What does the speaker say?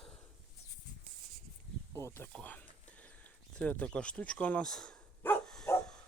Отако. Це така штучка у нас.